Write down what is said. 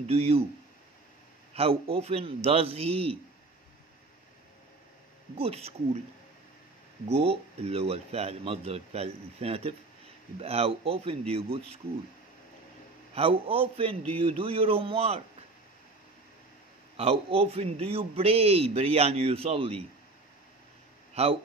Do you? How often does he go to school? Go اللي هو الفعل، مصدر الفعل infinitive، يبقى how often do you go to school? How often do you do your homework? How often do you pray? Pray يعني يصلي. How